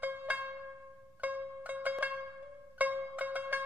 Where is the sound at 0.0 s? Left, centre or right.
Right.